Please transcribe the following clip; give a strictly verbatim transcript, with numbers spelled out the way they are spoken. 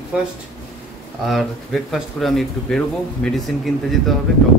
Breakfast আর breakfast করে আমি একটু বেরোবো, মেডিসিন কিনতে যেতে হবে।